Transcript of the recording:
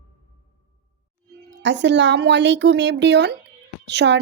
আসসালামু আলাইকুম এভরিওয়ান।